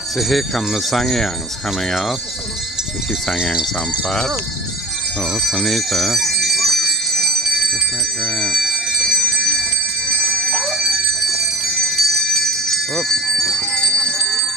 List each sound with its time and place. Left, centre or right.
0.2 s speech: centre
3.3 s speech: centre
5.3 s bell: centre
10.3 s bell: centre
10.6 s bell: centre